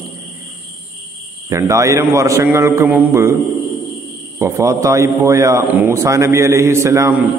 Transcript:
2000 വർഷങ്ങൾക്ക് മുമ്പ് വഫാത്തായിപ്പോയ മൂസാ നബി അലൈഹിസ്സലാം.